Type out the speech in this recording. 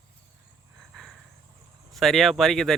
சரியாக பறிக்க.